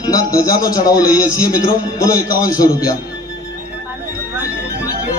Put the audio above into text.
ના ધજાનો ચડાવો લઈએ છીએ મિત્રો. બોલો, 5100 રૂપિયા.